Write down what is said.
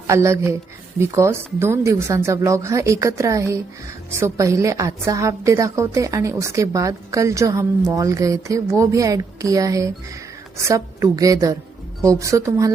अलग है, because 2 दिवसांचा व्लॉग हा एकत्र आहे. सो पहिले आजचा हाफ डे दाखवते आणि उसके बाद कल जो हम मॉल गए थे, वो भी ऐड किया है, सब together. Hope so तुम्हाला.